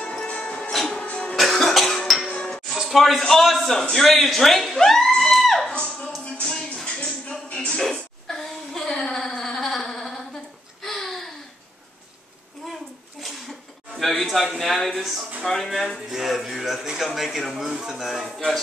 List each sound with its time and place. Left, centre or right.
0.0 s music: centre
0.7 s music: centre
1.3 s cough: centre
2.8 s speech: centre
6.4 s music: centre
7.8 s a sound: centre
13.2 s a sound: centre
14.5 s speech: centre